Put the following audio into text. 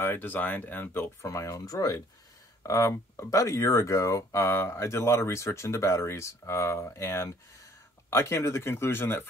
I designed and built for my own droid. About a year ago, I did a lot of research into batteries, and I came to the conclusion that